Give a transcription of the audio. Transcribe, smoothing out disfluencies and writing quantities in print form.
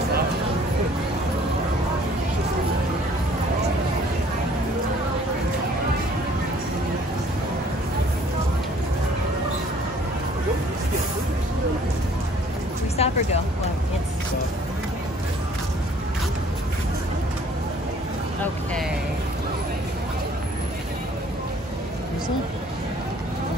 We stop or go? Well, it's okay. Is that?